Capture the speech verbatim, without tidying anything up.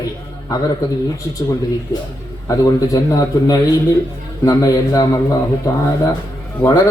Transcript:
അവരൊക്കെ അത് വീക്ഷിച്ചു കൊണ്ടിരിക്കുക. അതുകൊണ്ട് ജന്നാത്തുൻ നഈമിൽ നമ്മയെല്ലാം അല്ലാഹു തആല വളരെ.